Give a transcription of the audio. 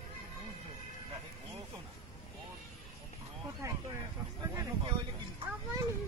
কোথায়? কক্সবাজারে?